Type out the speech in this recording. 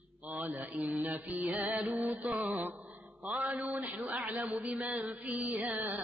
قال إن فيها لوطا. قالوا نحن أعلم بمن فيها.